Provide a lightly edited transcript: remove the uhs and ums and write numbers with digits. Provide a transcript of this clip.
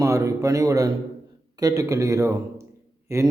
பணிவுடன் கேட்டுக்கொள்கிறோம்.